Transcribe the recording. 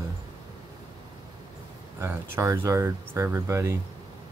Charizard for everybody.